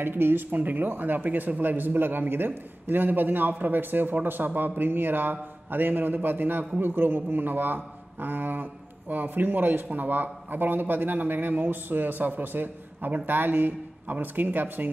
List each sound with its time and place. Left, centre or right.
0.0 s a man's voice: right